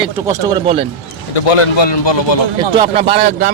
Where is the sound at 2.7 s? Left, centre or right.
Centre.